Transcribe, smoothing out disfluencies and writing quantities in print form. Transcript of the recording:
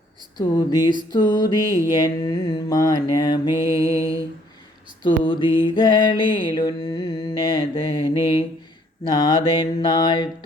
സ്തുതി സ്തുതി എൻ മനമേ, സ്തുതികളിലുന്നതനെ നാഥൻ നാൾ.